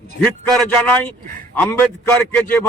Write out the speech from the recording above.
ধিক্কার জানাই। আম্বেদকরকে যে।